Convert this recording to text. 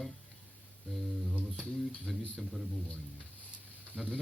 Голосують за місцем перебування. На